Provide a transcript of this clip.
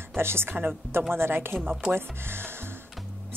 That's just kind of the one that I came up with.